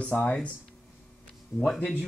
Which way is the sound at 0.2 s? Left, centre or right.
Left.